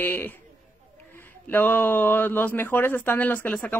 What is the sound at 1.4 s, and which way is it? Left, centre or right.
Speech, left.